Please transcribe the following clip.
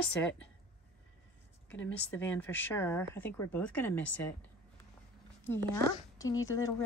Miss it. Gonna miss the van for sure. I think we're both gonna miss it. Yeah. Do you need a little